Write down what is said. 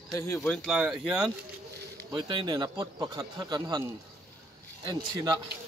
Hei hi vawiin tlaiah hian Bawitei nena pot pakhat kha kan han en chhin a.